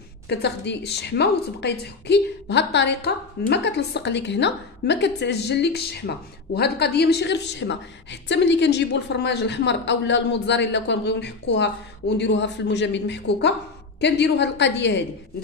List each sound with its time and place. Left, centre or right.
0.3 s a woman's voice: left